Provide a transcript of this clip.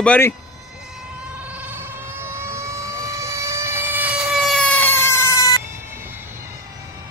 Buddy.